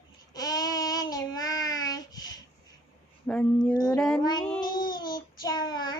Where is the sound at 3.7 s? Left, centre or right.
Centre.